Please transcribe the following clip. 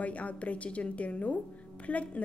ឲ្យប្រជាជនទាំងនោះភ្លេច។